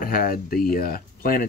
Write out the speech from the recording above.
Had the Planet.